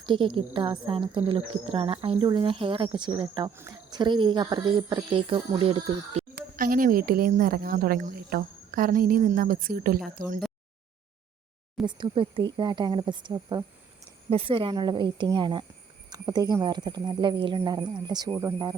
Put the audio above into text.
ലിപ്സ്റ്റിക്കൊക്കെ ഇട്ട് അവസാനത്തിന്റെ ലുക്ക് ഇത്രയാണ്. അതിന്റെ ഉള്ളിൽ ഞാൻ ഹെയറൊക്കെ ചെയ്ത് കേട്ടോ. ചെറിയ രീതിക്ക് അപ്പുറത്തേക്ക് ഇപ്പുറത്തേക്ക് മുടിയെടുത്ത് കിട്ടി. അങ്ങനെ വീട്ടിൽ നിന്ന് ഇറങ്ങാൻ തുടങ്ങി കേട്ടോ. കാരണം ഇനി നിന്നാൽ ബസ് കിട്ടില്ലാത്തതുകൊണ്ട്. ബസ് സ്റ്റോപ്പ് എത്തി. ഇതാട്ടെ ഞങ്ങളുടെ bus stop. Bus വരാനുള്ള വെയിറ്റിംഗ് ആണ്. അപ്പോഴത്തേക്കും വേർത്തിട്ട് നല്ല വെയിലുണ്ടായിരുന്നു, നല്ല ചൂടുണ്ടായിരുന്നു.